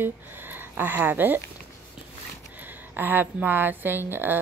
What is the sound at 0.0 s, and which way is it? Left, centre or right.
Speech, right.